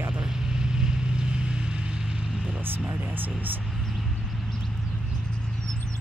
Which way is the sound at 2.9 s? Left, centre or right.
Right.